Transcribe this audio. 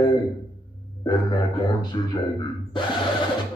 वरना गांड से जाओगे।